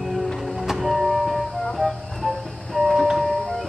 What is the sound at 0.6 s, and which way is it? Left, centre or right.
Vehicle, centre.